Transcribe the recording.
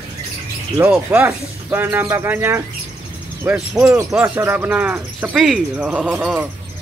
Loh bos, penampakannya wes full bos, ora pernah sepi. Loh.